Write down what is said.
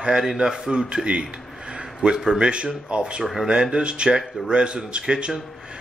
Had enough food to eat. With permission, Officer Hernandez checked the resident's kitchen.